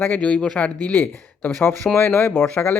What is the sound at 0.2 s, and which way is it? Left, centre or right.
Speech, centre.